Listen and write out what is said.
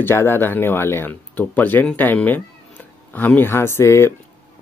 ज़्यादा रहने वाले हैं। तो प्रेजेंट टाइम में हम यहाँ से।